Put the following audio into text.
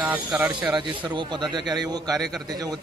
आज कराड शहराचे सर्व पदाधिकारी व कार्यकर्त्याच्या वतीने.